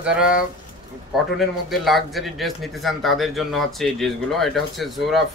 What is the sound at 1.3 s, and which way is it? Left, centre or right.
A man's voice, centre.